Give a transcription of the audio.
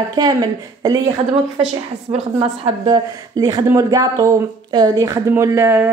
كامل اللي يخدموا كيفاش يحسبوا الخدمة، صحاب اللي يخدموا الكاطو، اللي يخدموا.